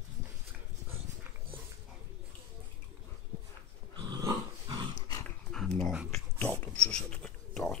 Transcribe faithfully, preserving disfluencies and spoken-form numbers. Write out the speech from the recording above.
No, kto tu przyszedł? Kto?